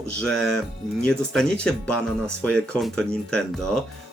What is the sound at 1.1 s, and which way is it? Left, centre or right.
Speech, centre.